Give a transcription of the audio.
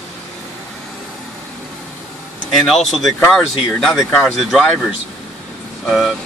And also the cars here, not the cars, the drivers.